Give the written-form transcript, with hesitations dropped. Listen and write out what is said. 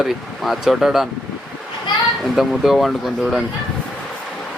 మా చోటడాన్ ఎంత ముద్దుగా వండుకుంది చూడండి.